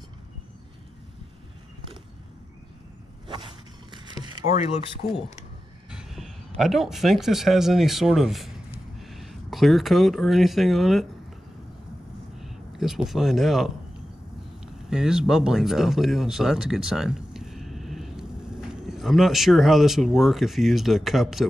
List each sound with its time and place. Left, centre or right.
3.9 s vehicle: centre
5.9 s speech: centre
12.4 s speech: centre
14.9 s speech: centre